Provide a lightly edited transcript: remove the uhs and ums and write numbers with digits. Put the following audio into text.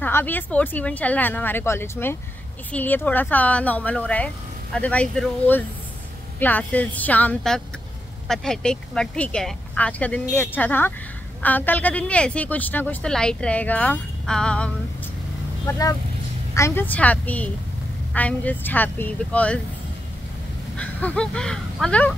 अभी ये sports event चल रहा है ना हमारे कॉलेज में, इसीलिए थोड़ा सा नॉर्मल हो रहा है, अदरवाइज रोज़ क्लासेस शाम तक पथेटिक। बट ठीक है, आज का दिन भी अच्छा था। कल का दिन भी ऐसे ही कुछ ना कुछ तो लाइट रहेगा। मतलब I am just happy because मतलब।